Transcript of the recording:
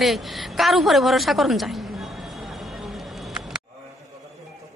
কার উপরে ভরসা করন যায়?